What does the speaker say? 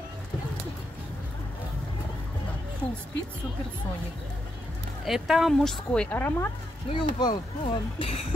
Full Speed Supersonic. Это мужской аромат. Ну, елы-палы, ну ладно.